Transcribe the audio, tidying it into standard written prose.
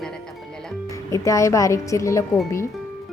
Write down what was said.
आपल्याला. इथे आहे बारीक चिरलेलं कोबी.